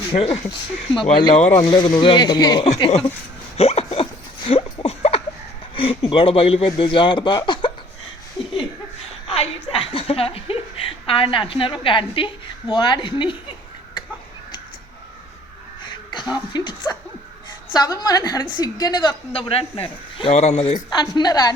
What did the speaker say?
వాళ్ళు ఎవరు అనలేదు, నువ్వే అంటున్నావు. గోడ పగిలిపోద్ది, జాగ్రత్త. అయ్యి ఆయన అంటున్నారు ఒక ఆంటీ వాడిని కామెంట్ చదవమని నాకు సిగ్గు అనేది వస్తుంది అప్పుడు అంటున్నారు. ఎవరన్నది? అంటున్నారు.